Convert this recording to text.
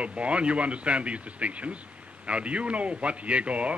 Born, you understand these distinctions. Now, do you know what Yegor